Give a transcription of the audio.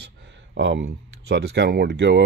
So I just kind of wanted to go